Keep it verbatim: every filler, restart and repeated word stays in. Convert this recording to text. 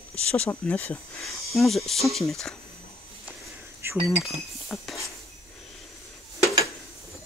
soixante-neuf, onze centimètres. Je vous les montre. Hop.